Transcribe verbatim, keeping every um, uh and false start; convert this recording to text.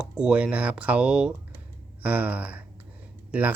กลวยนะครับเขา อ่า รา